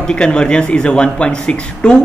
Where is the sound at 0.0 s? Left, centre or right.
Centre.